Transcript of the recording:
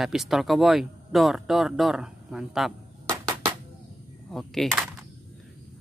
Pistol cowboy, dor dor dor, mantap. Oke.